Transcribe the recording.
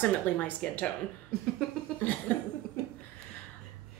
Approximately my skin tone.